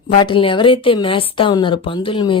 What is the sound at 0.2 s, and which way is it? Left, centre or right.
Speech, centre.